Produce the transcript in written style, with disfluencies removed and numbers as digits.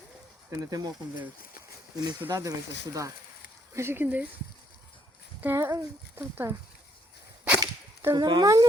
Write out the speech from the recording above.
Ти не тим оком дивишся. Ти не сюди дивишся, сюди. А що кидаєш? Та. Та Попав. нормально.